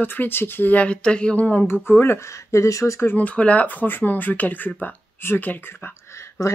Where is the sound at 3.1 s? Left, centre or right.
Left.